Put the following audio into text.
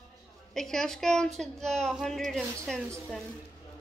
Okay, let's go on to the 110s then.